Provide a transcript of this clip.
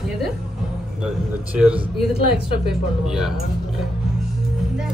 எது? இந்த சேர்ஸ். இதுக்கெல்லாம் எக்ஸ்ட்ரா பே பண்ணுவாங்க. Yeah.